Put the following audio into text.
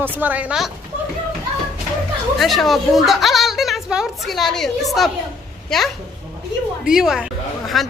Hoos maraynaa. Meesha waa buundo. Al dhinacaas baabuurta iska ilaaliya. Stop. Ya, biyo waa waxaan.